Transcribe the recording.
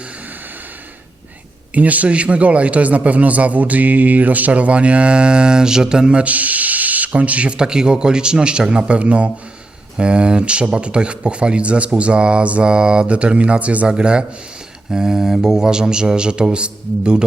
I nie strzeliliśmy gola i to jest na pewno zawód i rozczarowanie, że ten mecz kończy się w takich okolicznościach. Na pewno trzeba tutaj pochwalić zespół za determinację, za grę, bo uważam, że to był